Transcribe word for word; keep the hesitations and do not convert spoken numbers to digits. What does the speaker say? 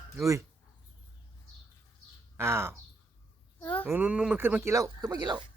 อุ้ย อ้าว นู่นนู่นนู่นมันขึ้นมากินแล้ว ขึ้นมากินแล้ว